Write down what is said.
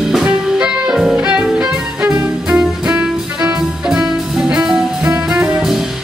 (no speech)